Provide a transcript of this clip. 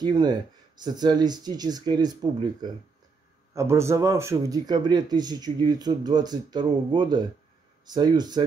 Социалистическая Республика, образовавших в декабре 1922 года Союз.